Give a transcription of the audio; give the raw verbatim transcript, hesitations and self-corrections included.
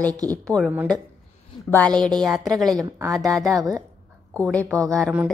ബാലയ്ക്ക് ഇപ്പോഴുമുണ്ട്. ബാലയുടെ യാത്രകളിലും ആ ദാതാവ് കൂടെ പോകാറുമുണ്ട്.